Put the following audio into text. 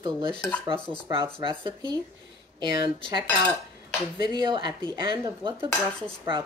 Delicious Brussels sprouts recipe, and check out the video at the end of what the Brussels sprouts.